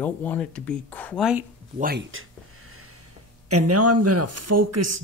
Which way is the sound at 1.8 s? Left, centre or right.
Right.